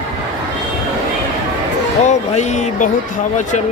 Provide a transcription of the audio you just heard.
ओ भाई बहुत हवा चल।